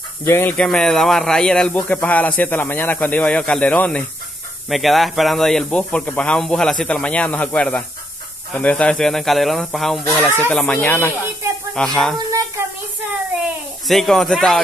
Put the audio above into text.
Yo en el que me daba raya era el bus que pasaba a las 7 de la mañana cuando iba yo a Calderones. Me quedaba esperando ahí el bus porque pasaba un bus a las 7 de la mañana, ¿no se acuerda? Cuando yo estaba estudiando en Calderones pasaba un bus a las 7 de la mañana. Y te ponías una camisa de... Sí, cuando usted estaba